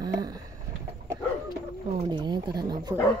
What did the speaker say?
Ồ, để cẩn thận nó vỡ.